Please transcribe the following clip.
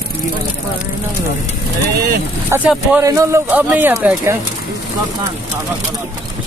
अच्छा, फॉरेनर लोग अब नहीं आता है क्या?